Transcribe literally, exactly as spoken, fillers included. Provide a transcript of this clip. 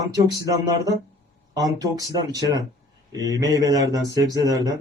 Antioksidanlardan, antioksidan içeren e, meyvelerden, sebzelerden.